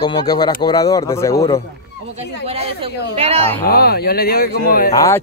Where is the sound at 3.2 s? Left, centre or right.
Centre.